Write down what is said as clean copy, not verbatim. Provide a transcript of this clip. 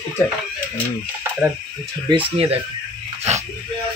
ঠিক আছে, এটা বেশ নিয়ে দেখো।